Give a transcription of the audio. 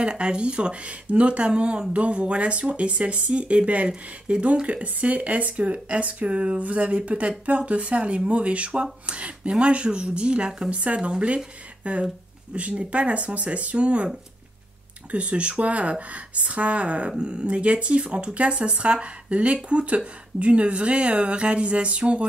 À vivre, notamment dans vos relations, et celle-ci est belle. Et donc, c'est est-ce que vous avez peut-être peur de faire les mauvais choix? Mais moi, je vous dis là, comme ça, d'emblée, je n'ai pas la sensation que ce choix sera négatif. En tout cas, ça sera l'écoute d'une vraie réalisation.